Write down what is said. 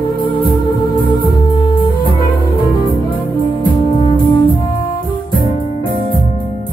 (no speech)